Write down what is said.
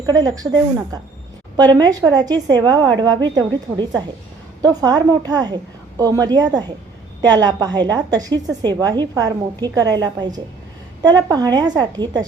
लक्ष देऊ नका. परमेश्वराची सेवा वाढवावी तेवढी थोडीच आहे. तो फार मोठा आहे, अमर्याद आहे. त्याला पाहायला तशीच सेवाही फार मोठी करायला पाहिजे. त्याला पाहण्यासाठी.